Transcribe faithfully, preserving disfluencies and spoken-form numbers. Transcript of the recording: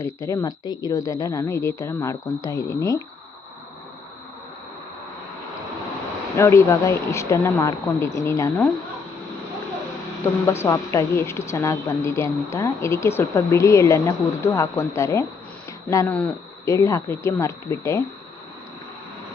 ಕರೀತಾರೆ. ಮತ್ತು ಇರೋದೆಲ್ಲ ನಾನು ಇದೇ ಥರ ಮಾಡ್ಕೊತಾ ಇದ್ದೀನಿ. ನೋಡಿ, ಇವಾಗ ಇಷ್ಟನ್ನು ಮಾಡ್ಕೊಂಡಿದ್ದೀನಿ ನಾನು. ತುಂಬ ಸಾಫ್ಟಾಗಿ ಎಷ್ಟು ಚೆನ್ನಾಗಿ ಬಂದಿದೆ ಅಂತ. ಇದಕ್ಕೆ ಸ್ವಲ್ಪ ಬಿಳಿ ಎಳ್ಳನ್ನು ಹುರಿದು ಹಾಕ್ಕೊತಾರೆ. ನಾನು ಎಳ್ಳು ಹಾಕಲಿಕ್ಕೆ ಮರ್ತುಬಿಟ್ಟೆ.